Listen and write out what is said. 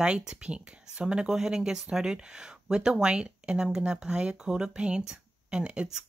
Light pink. So I'm going to go ahead and get started with the white, and I'm going to apply a coat of paint, and it's